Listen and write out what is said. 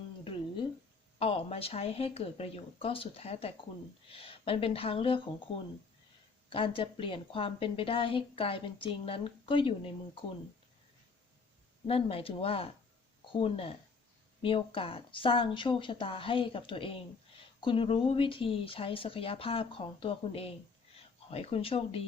หรือเอาออกมาใช้ให้เกิดประโยชน์ก็สุดแท้แต่คุณ มันเป็นทางเลือกของคุณ การจะเปลี่ยนความเป็นไปได้ให้กลายเป็นจริงนั้นก็อยู่ในมือคุณ นั่นหมายถึงว่าคุณน่ะมีโอกาสสร้างโชคชะตาให้กับตัวเอง คุณรู้วิธีใช้ศักยภาพของตัวคุณเอง ขอให้คุณโชคดี